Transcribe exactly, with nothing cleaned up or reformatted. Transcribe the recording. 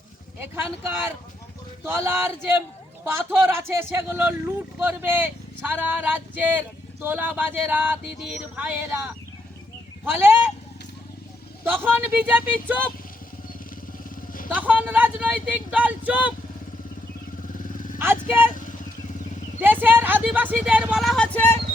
এখানকার তলার যে পাথর আছে সেগুলো লুট করবে সারা রাজ্যের তোলাবাজেরা, দিদির ভাইয়েরা। ফলে তখন বিজেপি চুপ, তখন রাজনৈতিক দল চুপ। আজকে দেশের আদিবাসীদের বলা হচ্ছে।